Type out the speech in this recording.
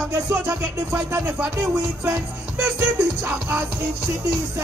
The soldier get the fight and never the weak fence. Miss the bitch act as if she decent.